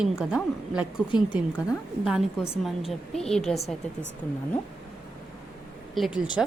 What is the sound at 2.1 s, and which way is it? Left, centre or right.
A woman's voice, centre.